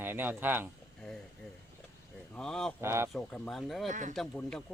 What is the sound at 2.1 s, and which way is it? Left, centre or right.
Speech, centre.